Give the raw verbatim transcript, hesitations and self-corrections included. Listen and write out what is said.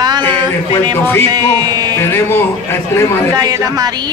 Eh, de Puerto Rico, tenemos a extrema derecha. Galletas María.